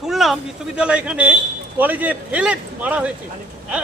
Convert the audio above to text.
শুনলাম বিশ্ববিদ্যালয় এখানে কলেজে ফেলে মারা হয়েছে।